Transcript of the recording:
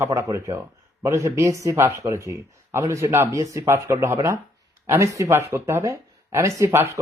লেখাপড়া করেছ? বলে সে বিএসসি পাস করেছি। আমি বলছি না, বিএসসি পাস করলে হবে না, এমএসসি পাস করতে হবে। MSc pass.